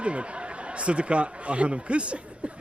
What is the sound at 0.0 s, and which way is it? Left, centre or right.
Speech, right.